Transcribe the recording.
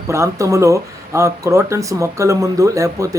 ప్రాంతములో ఆ క్రోటన్స్ మొక్కల ముందు లేకపోతే.